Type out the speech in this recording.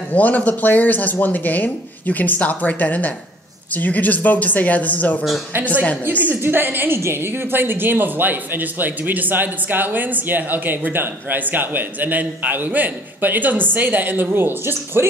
One of the players has won the game, you can stop right then and there. So you could just vote to say, yeah, this is over. And it's like, you could just do that in any game. You could be playing the game of life and just like, do we decide that Scott wins? Yeah, okay, we're done, right? Scott wins. And then I would win. But it doesn't say that in the rules. Just putting